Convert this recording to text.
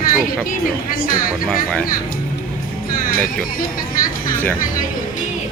ธูปครับผู้คนมากมาย ได้จุด เสียง เราอยู่ที่